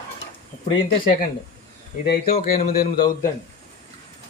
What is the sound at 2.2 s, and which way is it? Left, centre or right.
A man's voice, left.